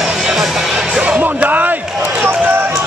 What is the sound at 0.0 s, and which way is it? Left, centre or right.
Music, centre.